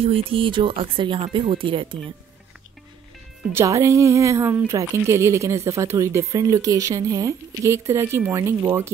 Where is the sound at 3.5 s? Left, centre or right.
Centre.